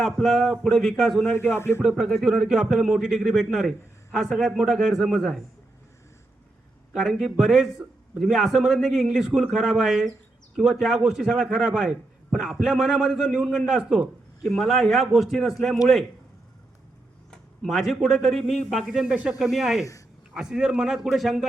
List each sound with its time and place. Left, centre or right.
0.0 s a man's voice: centre
1.2 s speech: left
1.8 s a man's voice: centre
6.9 s a man's voice: centre
17.3 s a man's voice: centre